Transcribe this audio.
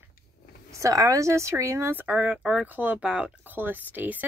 So I was just reading this article about cholestasis.